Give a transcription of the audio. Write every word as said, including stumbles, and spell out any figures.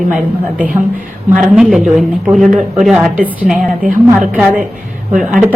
ആയിരുന്നു. അദ്ദേഹം മറന്നില്ലല്ലോ എന്നെ പോലുള്ള ഒരു ആർട്ടിസ്റ്റിനെ. അദ്ദേഹം മറക്കാതെ ഒരു അടുത്ത.